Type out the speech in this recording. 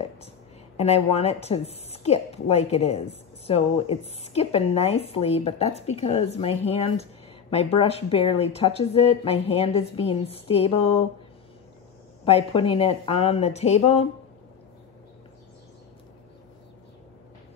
And I want it to skip like it is. So it's skipping nicely, but that's because my brush barely touches it. My hand is being stable by putting it on the table.